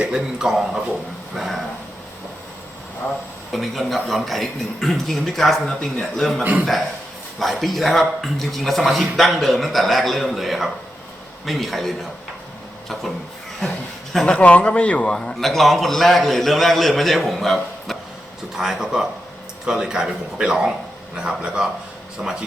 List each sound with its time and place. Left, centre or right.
0.0 s a man's voice: centre
3.0 s speech: left
3.5 s a man's voice: centre
6.4 s a man's voice: right
7.3 s a man's voice: centre
14.3 s speech: left
15.1 s a man's voice: centre